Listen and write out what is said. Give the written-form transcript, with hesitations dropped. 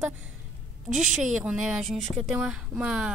De cheiro, né? A gente quer ter uma.